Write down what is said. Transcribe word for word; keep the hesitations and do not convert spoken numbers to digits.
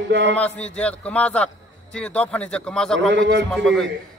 Somajni je kwmajak chini dophani je kwmajak romui tisama bagwi.